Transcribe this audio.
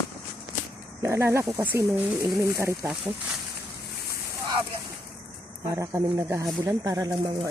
Naalala ko kasi nung elementary pa ako. Para kaming naghahabulan para lang mga